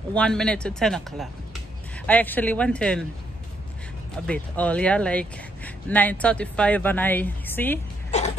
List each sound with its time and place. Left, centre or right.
0.1 s speech: centre
4.3 s speech: centre
8.1 s a sound: left